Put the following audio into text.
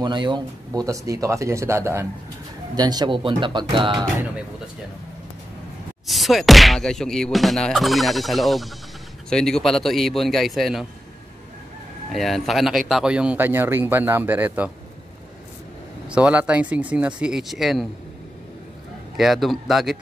Muna yung butas dito kasi diyan siya dadaan. Diyan siya pupunta pagka, ayun, may butas diyan. Oh. So ito na nga guys yung ibon na nahuli natin sa loob. So hindi ko pala to ibon guys, ayun, oh. Ayan, saka nakita ko yung kanyang ring band number ito. So wala tayong singsing na CHN. Kaya dagit.